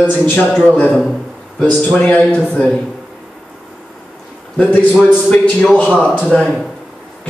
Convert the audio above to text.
In chapter 11, verse 28 to 30. Let these words speak to your heart today.